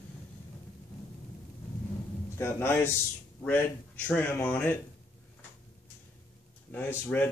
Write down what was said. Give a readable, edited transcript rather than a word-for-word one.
It's got nice red trim on it. Nice red